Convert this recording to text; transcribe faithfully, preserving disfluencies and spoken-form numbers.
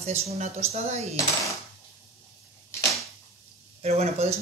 Haces una tostada y... Pero bueno, podéis